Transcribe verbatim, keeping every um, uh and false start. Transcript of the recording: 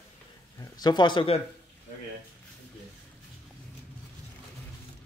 So far so good. Okay. Thank you.